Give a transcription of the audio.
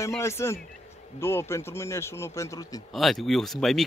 Mai sunt două pentru mine și unul pentru tine. A, eu sunt mai mic.